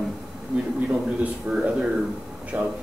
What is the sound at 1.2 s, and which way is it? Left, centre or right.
A man's voice, centre.